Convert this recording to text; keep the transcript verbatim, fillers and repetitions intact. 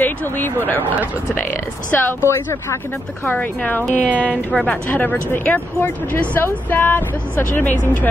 Day to leave, whatever. That's what today is. So boys are packing up the car right now and we're about to head over to the airport, which is so sad. This is such an amazing trip.